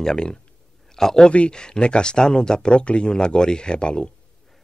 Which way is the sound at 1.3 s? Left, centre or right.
Left.